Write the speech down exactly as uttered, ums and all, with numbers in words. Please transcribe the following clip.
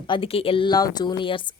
ಅದಕ್ಕೆ ಎಲ್ಲ ಜೂನಿಯರ್ಸ್.